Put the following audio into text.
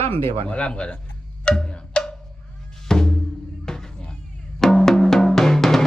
ลำเด้บัดนี้ หมอลำก็เนี่ย